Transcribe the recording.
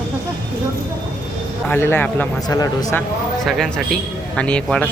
आलेला आहे आपला मसाला डोसा सगळ्यांसाठी आणि एक वडा.